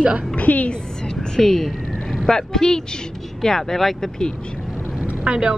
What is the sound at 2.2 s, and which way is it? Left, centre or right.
Speech, centre.